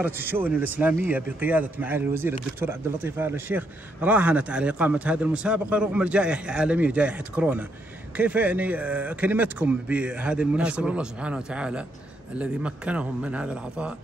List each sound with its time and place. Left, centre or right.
0.0 s a man's voice: centre